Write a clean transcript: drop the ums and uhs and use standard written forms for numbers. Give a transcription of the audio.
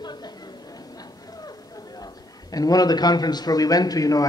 And one of the conferences where we went to, you know,